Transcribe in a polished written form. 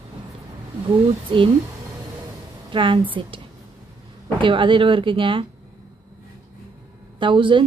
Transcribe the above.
Goods in transit. ஓகேவா? அது எவ்வளோ இருக்குங்க? 1000.